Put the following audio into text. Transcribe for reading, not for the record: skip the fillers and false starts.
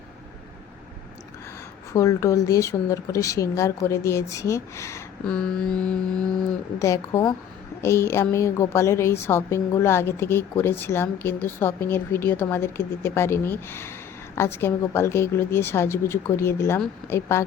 ফুল টুল দিয়ে সুন্দর করে সিঙ্গার করে দিয়েছি। দেখো, এই আমি গোপালের এই শপিংগুলো আগে থেকেই করেছিলাম, কিন্তু শপিংয়ের ভিডিও তোমাদেরকে দিতে পারিনি। আজকে আমি গোপালকে এগুলো দিয়ে সাজুগুজু করিয়ে দিলাম। এই।